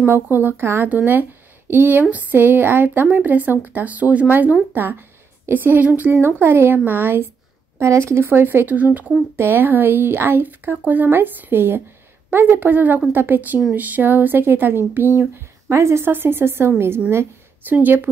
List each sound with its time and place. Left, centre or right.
0.0 s a woman's voice: right